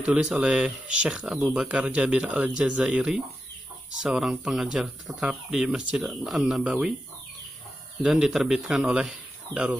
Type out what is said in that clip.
Ditulis oleh Syekh Abu Bakar Jabir Al-Jazairi, seorang pengajar tetap di Masjid An-Nabawi, dan diterbitkan oleh Darul.